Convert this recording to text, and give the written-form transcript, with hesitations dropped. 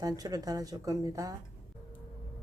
단추를 달아줄 겁니다.